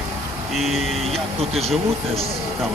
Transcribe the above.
І я тут і живу теж там.